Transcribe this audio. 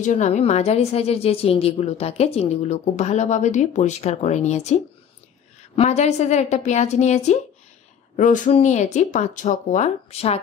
এই জন্য আমি মাঝারি সাইজের যে চিংড়িগুলো থাকে চিংড়িগুলো খুব ভালোভাবে ধুয়ে পরিষ্কার করে নিয়েছি। মাঝারি সাইজের একটা পেঁয়াজ নিয়েছি, রসুন নিয়েছি 5-6 কোয়া, শাক।